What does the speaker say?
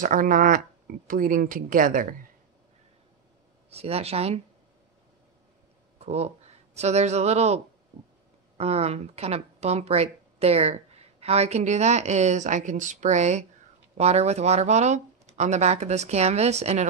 Are not bleeding together. See that shine? Cool. So there's a little kind of bump right there. How I can do that is I can spray water with a water bottle on the back of this canvas and it'll